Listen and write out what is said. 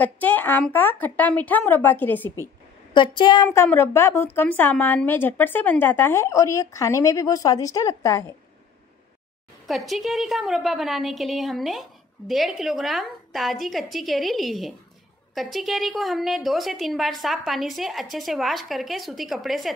कच्चे आम का खट्टा मीठा मुरब्बा की रेसिपी। कच्चे आम का मुरब्बा बहुत कम सामान में झटपट से बन जाता है और ये खाने में भी बहुत स्वादिष्ट लगता है। कच्ची केरी का मुरब्बा बनाने के लिए हमने 1.5 किलोग्राम ताज़ी कच्ची केरी ली है। कच्ची केरी को हमने 2 से 3 बार साफ पानी से अच्छे से वॉश करके सूती कपड़े से।